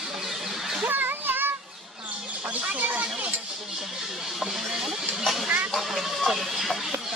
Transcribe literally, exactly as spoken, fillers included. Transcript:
हाँ, अभी सो रहा है ना वो, दस। चलो।